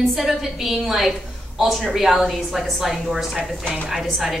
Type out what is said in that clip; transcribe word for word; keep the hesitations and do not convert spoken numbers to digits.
Instead of it being like alternate realities, like a sliding doors type of thing, I decided.